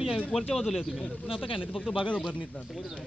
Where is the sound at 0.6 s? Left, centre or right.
Centre.